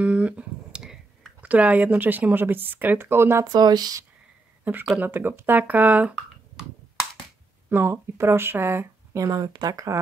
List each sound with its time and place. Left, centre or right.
0.0 s finger snapping: centre
1.4 s speech: right
3.5 s speech: right
4.9 s speech: right
7.7 s speech: right
9.2 s speech: right